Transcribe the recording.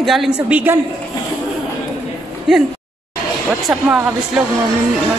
Galing sa Bigan. Yan. What's up mga kabislog?